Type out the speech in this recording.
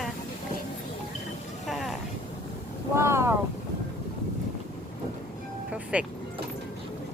ค่ะ ว้าว Perfect.